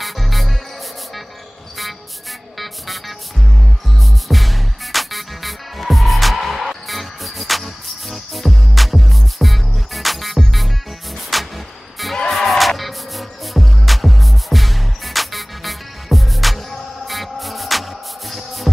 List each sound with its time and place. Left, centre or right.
0.0 s music: centre
2.5 s music: centre